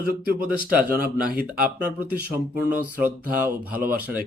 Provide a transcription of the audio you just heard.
প্রযুক্তি উপদেষ্টা জনাব নাহিদ, আপনার প্রতি সম্পূর্ণ শ্রদ্ধা ও ভালোবাসা।